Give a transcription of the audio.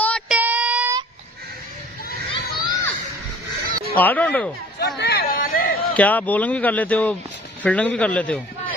Allrounder हो क्या? Bowling भी कर लेते हो, फील्डिंग भी कर लेते हो?